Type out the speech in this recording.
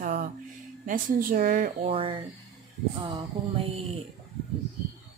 Sa Messenger or kung may